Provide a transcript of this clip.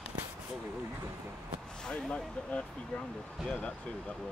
Oh wait, what were you going for? I like the earthy grounded. Yeah, that too. That works.